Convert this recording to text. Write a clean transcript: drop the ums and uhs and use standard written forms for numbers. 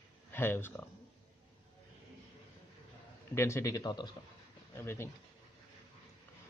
है उसका, डेंसिटी कितना होता है उसका, एवरीथिंग।